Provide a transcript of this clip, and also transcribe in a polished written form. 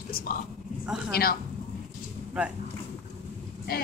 As well. You know? Right.